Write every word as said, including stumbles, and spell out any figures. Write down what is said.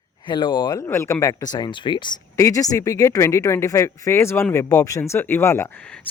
Hello all, welcome back to Science Feeds. T G C P GATE twenty twenty five phase one web options ఇవాళ.